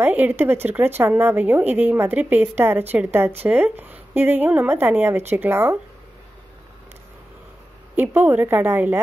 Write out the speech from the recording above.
எடுத்து வச்சிருக்கிற சன்னாவையும் இதே மாதிரி பேஸ்ட்டாக அரைச்சி எடுத்தாச்சு. இதையும் நம்ம தனியாக வச்சுக்கலாம். இப்போ ஒரு கடாயில்